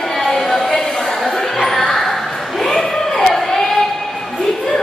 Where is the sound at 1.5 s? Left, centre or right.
Centre.